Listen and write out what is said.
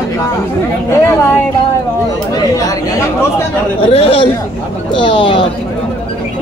अरे।